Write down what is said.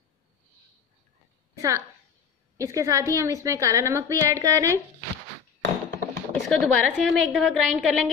इसके साथ ही हम इसमें काला नमक भी ऐड कर रहे हैं। इसको दोबारा से हम एक दफ़ा ग्राइंड कर लेंगे।